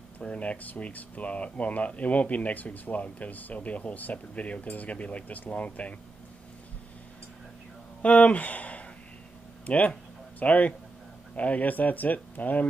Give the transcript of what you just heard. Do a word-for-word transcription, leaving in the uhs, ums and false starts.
for next week's vlog. Well, not, it won't be next week's vlog because it'll be a whole separate video because it's gonna be like this long thing. Um, yeah, sorry. I guess that's it. I'm